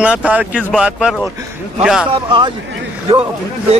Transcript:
था किस बात पर और क्या? साहब आज जो।